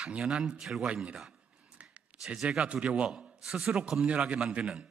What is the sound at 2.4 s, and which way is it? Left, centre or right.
A man's voice, right.